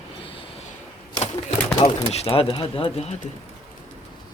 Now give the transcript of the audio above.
Kalkın işte, hadi hadi hadi hadi.